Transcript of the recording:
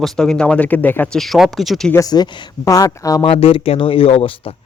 অবস্থাও কিন্তু আমাদেরকে দেখাচ্ছে, সব কিছু ঠিক আছে, বাট আমাদের কেন এই অবস্থা?